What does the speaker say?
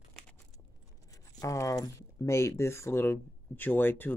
Made this little joy to